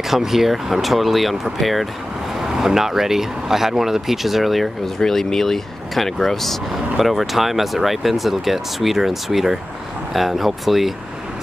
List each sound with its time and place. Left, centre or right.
0.1 s speech: centre